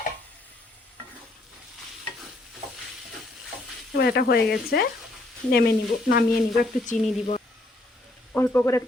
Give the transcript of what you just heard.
এবার এটা হয়ে গেছে, নামিয়ে নিব। একটু চিনি দিব, অল্প করে।